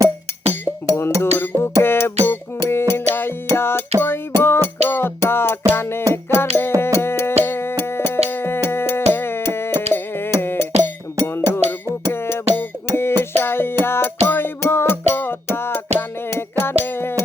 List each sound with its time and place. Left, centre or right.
0.9 s speech: left
1.5 s music: left
7.0 s a sound: left
12.0 s music: left